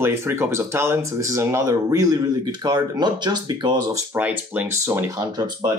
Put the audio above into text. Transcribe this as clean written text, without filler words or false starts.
Play 3 copies of Talent. So this is another really, really good card, not just because of Sprights playing so many hand traps, but